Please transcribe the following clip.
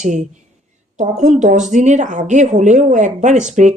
তখন 10 দিনের আগে হলেও একবার স্প্রে।